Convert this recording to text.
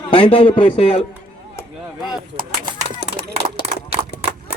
ஐந்தாவது பிரைஸை.